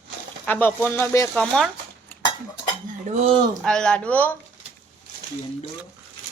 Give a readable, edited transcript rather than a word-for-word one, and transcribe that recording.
આ બપોરનો બે ખમણ. લાડવો. આ લાડવો. પેંડો.